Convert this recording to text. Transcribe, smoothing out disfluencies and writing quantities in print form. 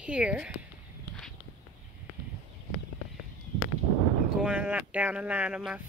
Here, I'm going down the line of my